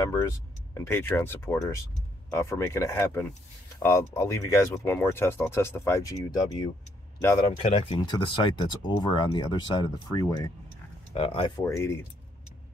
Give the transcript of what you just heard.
Members and Patreon supporters for making it happen. I'll leave you guys with one more test. I'll test the 5GUW now that I'm connecting to the site that's over on the other side of the freeway, I-480.